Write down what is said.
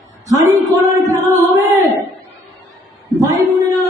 হাড়ি করার খেলা হবে। ভাই বোনেরা।